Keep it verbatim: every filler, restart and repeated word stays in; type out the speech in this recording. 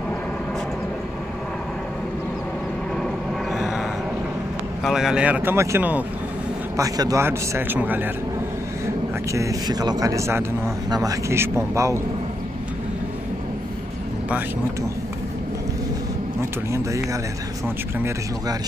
É. Fala, galera, estamos aqui no Parque Eduardo sétimo, galera. Aqui fica localizado no, na Marquês Pombal. Um parque muito, muito lindo aí, galera. Foi um dos primeiros lugares.